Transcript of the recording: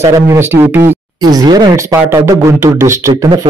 SRM University AP is here and it's part of the Guntur district, and the